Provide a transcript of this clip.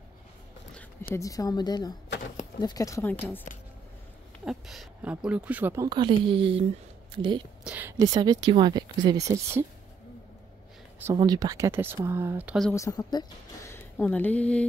Il y a différents modèles. 9,95. Hop. Alors pour le coup, je vois pas encore les serviettes qui vont avec. Vous avez celle-ci. Elles sont vendues par 4, elles sont à 3,59 €. On a les